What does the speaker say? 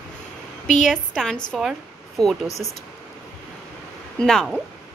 PS stands for photosystem. Now,